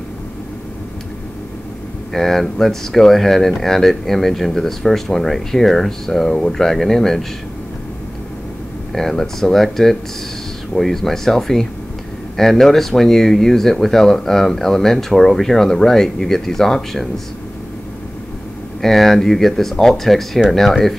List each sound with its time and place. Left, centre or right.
2.1 s speech: centre
8.9 s speech: centre
18.8 s speech: centre